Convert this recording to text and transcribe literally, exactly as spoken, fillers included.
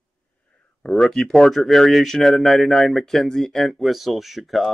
Rookie portrait variation at a ninety-nine, Mackenzie Entwistle, Chicago.